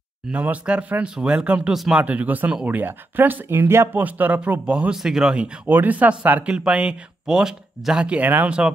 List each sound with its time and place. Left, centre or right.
0.3 s speech: centre
4.0 s speech: centre
5.7 s speech: right